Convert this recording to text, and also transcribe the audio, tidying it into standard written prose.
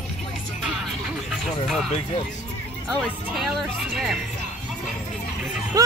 It's one of her big hits. Oh, it's Taylor Swift.